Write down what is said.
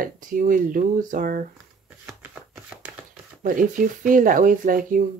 You will lose, or but if you feel that way, it's like you've